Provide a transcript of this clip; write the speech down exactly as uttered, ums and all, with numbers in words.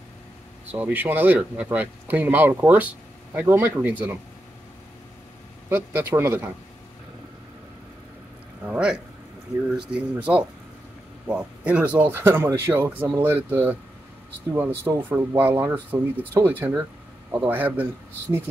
So I'll be showing that later. After I clean them out, of course, I grow microgreens in them. But that's for another time. All right, here's the end result. Well, end result that I'm gonna show, 'cause I'm gonna let it, uh, stew on the stove for a while longer so the meat gets totally tender. Although I have been sneaking